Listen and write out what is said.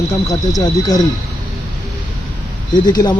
बांधकाम खात्याचे अधिकारी हे देखील आम्हाला.